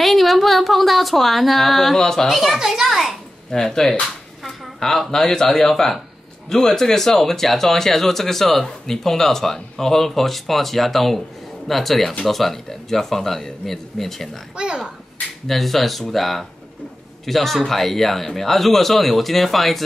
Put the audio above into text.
哎，你们不能碰到船啊！不能碰到船啊！哎，鸭嘴兽哎。哎，对。好，然后就找个地方放。如果这个时候我们假装一下，如果这个时候你碰到船，或者碰到其他动物，那这两只都算你的，你就要放到你的面前来。为什么？那就算输的啊，就像输牌一样，有没有啊？如果说我今天放一只。